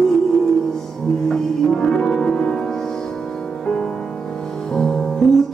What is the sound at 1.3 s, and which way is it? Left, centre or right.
Music, centre.